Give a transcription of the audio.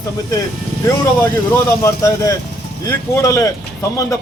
ಸಮಿತಿ ತೀವ್ರವಾಗಿ ವಿರೋಧ ಮಾಡ್ತಾ ಇದೆ. ಈ ಕೂಡಲೇ ಸಂಬಂಧ.